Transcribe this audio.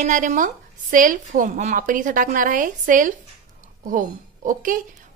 येणार आहे मग? Self home. मग आपण इथं टाकणार आहे self home. Okay.